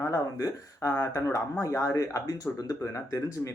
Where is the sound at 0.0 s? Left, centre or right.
Left.